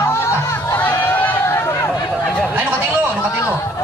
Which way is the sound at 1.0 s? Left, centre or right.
Left.